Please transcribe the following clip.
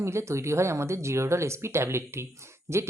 মিলে তৈরি হয় আমাদের জিরোডল এসপি ট্যাবলেটটি, যেটি।